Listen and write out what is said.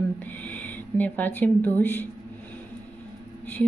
Ne facem duș și.